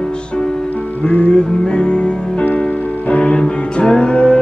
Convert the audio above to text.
With me, and he